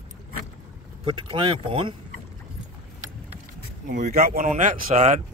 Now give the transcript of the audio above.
Put the clamp on. And we got one on that side.